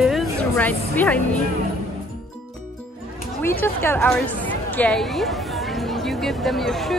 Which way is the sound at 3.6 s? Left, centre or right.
Centre.